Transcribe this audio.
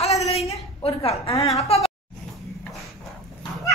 அதுல வைங்க ஒரு கால். அப்பா.